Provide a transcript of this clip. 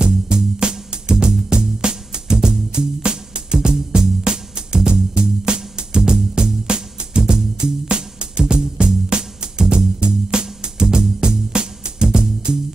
(no speech)